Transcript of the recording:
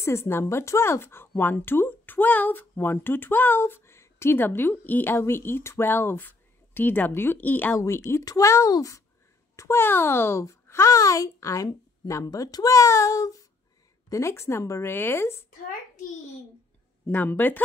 Is number 12. 1 to 12. 1 to 12. T-W-E-L-V-E 12. T-W-E-L-V-E 12. 12. Hi, I'm number 12. The next number is 13. Number